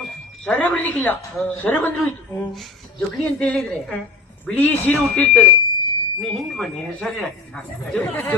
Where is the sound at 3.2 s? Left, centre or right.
Centre.